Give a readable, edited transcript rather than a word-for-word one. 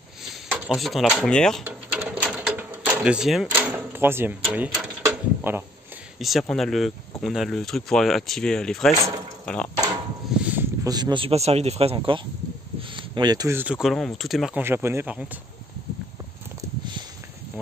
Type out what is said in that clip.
Ensuite on a la première, deuxième, troisième, vous voyez. Voilà. Ici après on a le truc pour activer les fraises. Voilà. Je ne m'en suis pas servi des fraises encore. Bon, il y a tous les autocollants, bon, tout est marqué en japonais par contre.